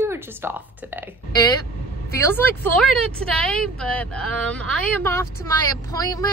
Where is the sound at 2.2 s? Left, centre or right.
Centre.